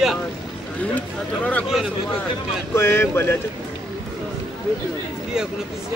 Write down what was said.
Ko ng'alek.